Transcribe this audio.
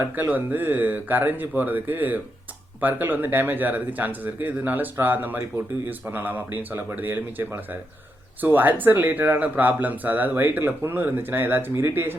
பற்கள் வந்து கரைஞ்சி போகிறதுக்கு, பற்கள் வந்து டேமேஜ் ஆகிறதுக்கு சான்சஸ் இருக்குது. இதனால ஸ்ட்ரா அந்த மாதிரி போட்டு யூஸ் பண்ணலாம் அப்படின்னு சொல்லப்படுது எலுமிச்சை பழசாறு. ஸோ அல்சர் ரிலேட்டடான ப்ராப்ளம்ஸ், அதாவது வயிற்றுல புண்ணு இருந்துச்சுன்னா, ஏதாச்சும் இரிட்டேஷன்.